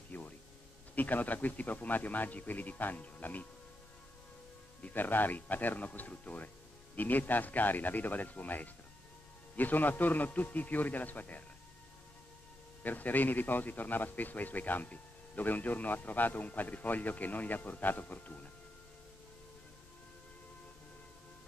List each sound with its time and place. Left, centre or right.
0.1 s a sound: left
0.9 s a man's voice: left
4.8 s a man's voice: left
12.8 s a man's voice: left